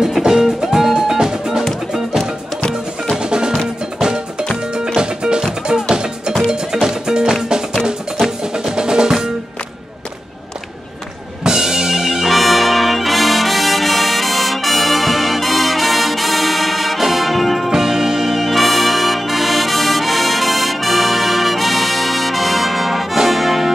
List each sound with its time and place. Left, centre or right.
0.3 s music: centre
3.2 s music: right
8.5 s music: centre
11.4 s brass instrument: centre
17.6 s music: centre